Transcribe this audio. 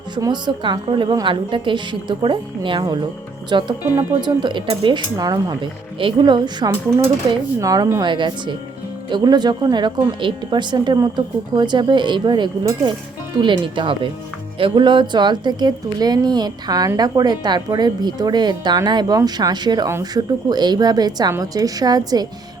সমস্ত কাঁকরোল এবং আলুটাকে সিদ্ধ করে নেওয়া হলো, যতক্ষণ না পর্যন্ত এটা বেশ নরম হবে। এগুলো সম্পূর্ণরূপে নরম হয়ে গেছে। এগুলো যখন এরকম 80%-এর মতো কুক হয়ে যাবে, এইবার এগুলোকে তুলে নিতে হবে। এগুলো জল থেকে তুলে নিয়ে ঠান্ডা করে তারপরে ভিতরে দানা এবং শাঁসের অংশটুকু এইভাবে চামচের সাহায্যে।